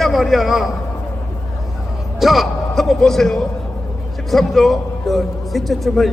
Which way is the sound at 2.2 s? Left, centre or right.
Centre.